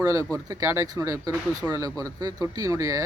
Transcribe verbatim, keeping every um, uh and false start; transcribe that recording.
சூழலை பொறுத்து, கேடக்ஸினுடைய பெருக்கும் சூழலை பொறுத்து தொட்டியினுடைய.